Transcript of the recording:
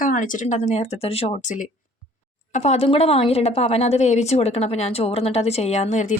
കാണിച്ചിട്ടുണ്ടായിരുന്നു നേരത്തെ ഒരു ഷോർട്സിൽ. അപ്പോൾ അതും കൂടെ വാങ്ങിയിട്ടുണ്ട്. അപ്പോൾ അവനത് വേവിച്ച് കൊടുക്കണം. അപ്പോൾ ഞാൻ ചോറ് എന്നിട്ട് അത് ചെയ്യാമെന്ന് കരുതി.